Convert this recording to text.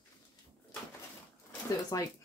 It was like